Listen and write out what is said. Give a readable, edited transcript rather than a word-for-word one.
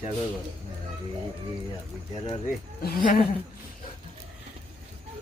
আরে।